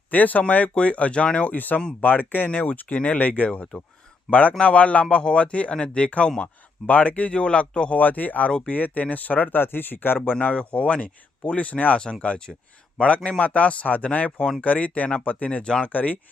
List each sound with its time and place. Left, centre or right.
0.1 s speech: left
1.5 s speech: left
6.4 s speech: left
7.3 s speech: left
7.9 s speech: left
8.4 s speech: left
10.4 s speech: left
12.5 s speech: centre
13.0 s speech: left